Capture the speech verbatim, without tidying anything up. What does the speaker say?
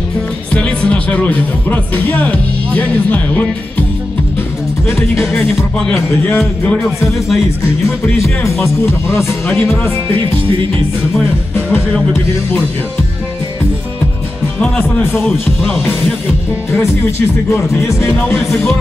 Столица нашей Родины. Братцы, я, я не знаю, вот это никакая не пропаганда. Я говорю абсолютно искренне. Мы приезжаем в Москву там раз, один раз в три-четыре месяца. Мы, мы живем в Екатеринбурге. Но она становится лучше, правда. Мне красивый чистый город. Если на улице города